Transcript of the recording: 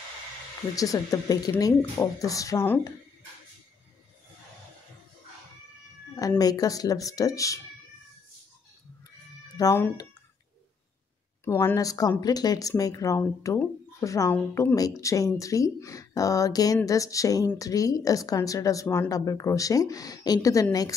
which is at the beginning of this round, and make a slip stitch. Round 1 is complete. Let's make round 2. For round 2, make chain 3. Again, this chain 3 is considered as one double crochet. Into the next